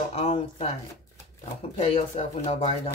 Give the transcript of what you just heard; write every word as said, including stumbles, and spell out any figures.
Own thing. Don't compare yourself with nobody. Don't.